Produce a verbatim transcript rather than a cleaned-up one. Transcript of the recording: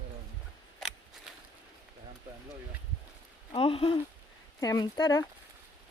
Jag hämtar en blöja. Ja, hämta då.